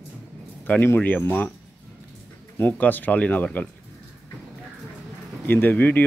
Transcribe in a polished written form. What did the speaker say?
கனிமொழி அம்மா, மு.க. ஸ்டாலின் அவர்கள். இந்த வீடியோ.